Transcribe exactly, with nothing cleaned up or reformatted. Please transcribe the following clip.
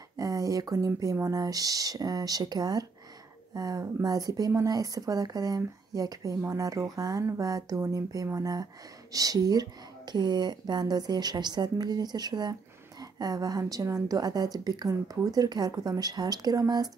یک و نیم پیمانه شکر، ما از پیمانه استفاده کردیم، یک پیمانه روغن و دو نیم پیمانه شیر که به اندازه ششصد میلی لیتر شده و همچنان دو عدد بیکینگ پودر که هر کدامش هشت گرم است.